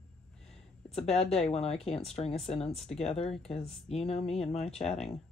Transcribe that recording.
It's a bad day when I can't string a sentence together because you know me and my chatting.